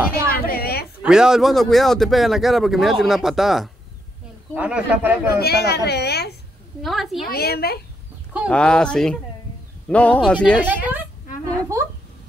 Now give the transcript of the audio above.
Al revés. Cuidado, el fondo, cuidado, te pega en la cara porque mira, tiene una patada. Ah, no, está parado. Lo tienen al revés. No, así es. Bien, ve. Ah, sí. No, así es. Kung Fu.